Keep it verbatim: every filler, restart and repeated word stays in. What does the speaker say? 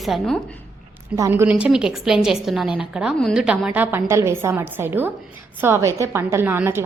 చేశాను. దాని గురించి మీకు ఎక్స్ప్లెయిన్ చేస్తున్నాను నేను. అక్కడ ముందు టమాటా పంటలు వేసాం అటు సైడు. సో అవైతే పంటలు నాన్నకు.